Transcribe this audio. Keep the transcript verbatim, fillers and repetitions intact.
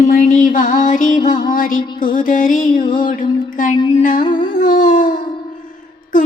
മണി വാരി വാരി കുതറിയോടും കണ്ണാ.